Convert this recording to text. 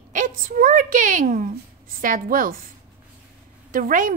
It's working, said Wilf. The rain.